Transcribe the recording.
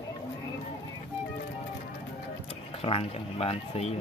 ខ្លាំងចឹងបានស៊ី។